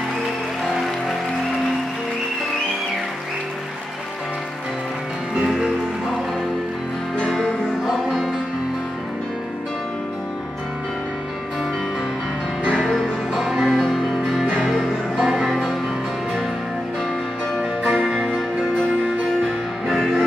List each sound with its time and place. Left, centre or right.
5.3 s music: centre
7.2 s music: centre
12.6 s music: centre
13.4 s music: centre
15.4 s music: centre
17.6 s music: right
19.4 s music: centre